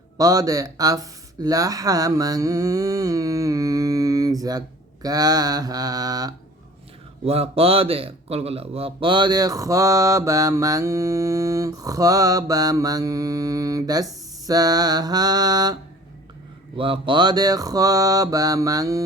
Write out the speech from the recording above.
কদ আফলাহা মান যাক্কাহা ওয়াকদ কলকলা ওয়াকদ খাবা মান দাসসাহা ওয়াকদ খাবা মান।